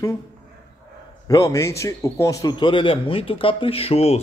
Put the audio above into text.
Realmente o construtor ele é muito caprichoso.